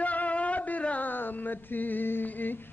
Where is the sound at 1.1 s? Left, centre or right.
Left.